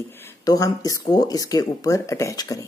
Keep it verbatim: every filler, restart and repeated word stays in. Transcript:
तो हम इसको इसके ऊपर अटैच करें।